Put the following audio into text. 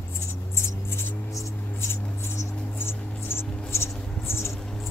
(no speech)